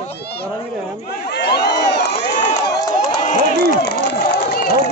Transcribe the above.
होगी।